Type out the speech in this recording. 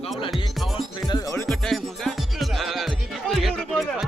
காவலாளியை காவல்துறையினர் வலுக்கட்டாயமாக ஜீப்பில் ஏற்றக்கூடிய.